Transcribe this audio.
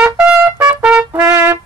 (no speech)